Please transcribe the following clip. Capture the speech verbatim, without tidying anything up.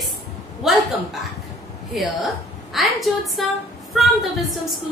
Welcome back. Here I am Jyotsna from the Wisdom School.